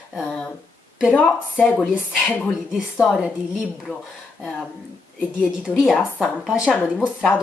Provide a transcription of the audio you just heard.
Però secoli e secoli di storia, di libro e di editoria a stampa ci hanno dimostrato.